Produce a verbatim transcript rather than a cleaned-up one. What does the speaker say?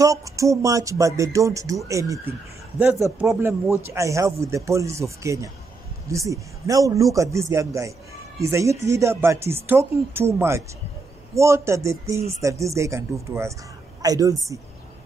Talk too much, but they don't do anything. That's the problem which I have with the politics of Kenya. You see, now look at this young guy. He's a youth leader, but he's talking too much. What are the things that this guy can do to us? I don't see.